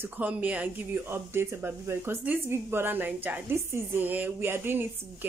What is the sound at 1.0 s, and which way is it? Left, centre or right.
Speech, right.